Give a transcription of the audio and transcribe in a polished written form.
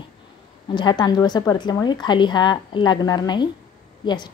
म्हणजे हा तांदूळ असा परतल्यामुळे खाली हा लागणार नाही यासाठी.